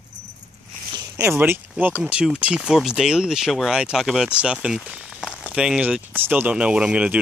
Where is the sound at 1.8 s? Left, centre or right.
Right.